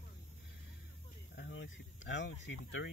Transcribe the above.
I only seen three.